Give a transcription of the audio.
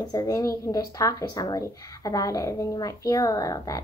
So then you can just talk to somebody about it, and then you might feel a little better.